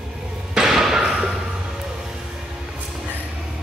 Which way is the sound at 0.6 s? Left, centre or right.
Centre.